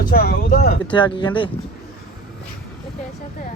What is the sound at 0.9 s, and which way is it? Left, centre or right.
Speech, centre.